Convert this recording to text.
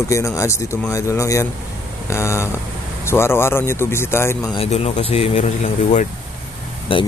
Kayo ng ads dito mga idol, no? Yan. So araw-araw nyo to bisitahin mga idol, no? Kasi meron silang reward na.